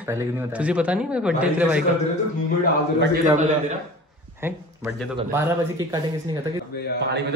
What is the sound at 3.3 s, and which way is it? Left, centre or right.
Speech, right.